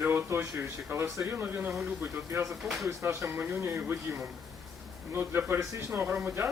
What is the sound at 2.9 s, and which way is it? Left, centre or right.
Speech, right.